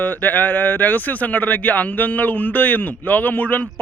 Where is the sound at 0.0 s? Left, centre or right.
Left.